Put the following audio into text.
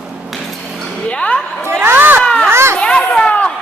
Yeah. Get up! Yes! Yeah, girl!